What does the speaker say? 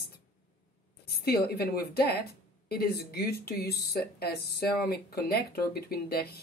Still, even with that, it is good to use a ceramic connector between the